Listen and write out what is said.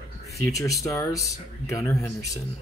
Future Stars, Gunnar Henderson.